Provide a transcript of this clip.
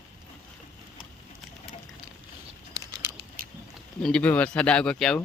મંજીભાઈ, વરસાદ આવ્યો કે આવું?